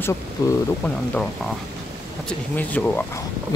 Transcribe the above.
ショップどこにあるんだろうな。あっちに姫路城は。